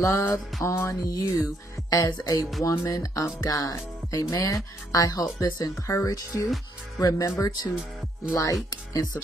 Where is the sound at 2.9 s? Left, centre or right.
Left.